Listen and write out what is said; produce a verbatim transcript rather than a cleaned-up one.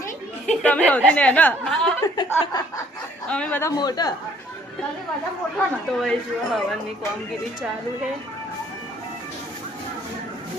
તમે સૌથી નેના, અમે બધા મોટા. તો ભાઈ જુઓ, હવનની કામગીરી ચાલુ છે.